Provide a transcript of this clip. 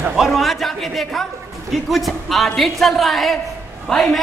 और वहां जाके देखा कि कुछ ऑडिट चल रहा है। भाई मैं।